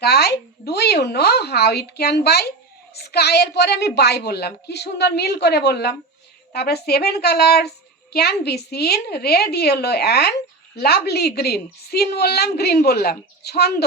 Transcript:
Do you know how it can by? স্কাইয়ের পরে আমি by বললাম, কি সুন্দর মিল করে বললাম। তারপরে seven colours can be seen, red, yellow and lovely green. Seen বললাম, গ্রিন বললাম, ছন্দ।